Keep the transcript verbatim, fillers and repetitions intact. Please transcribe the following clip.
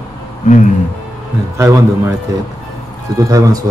うん。ね、台湾で生まれて、ずっと台湾育。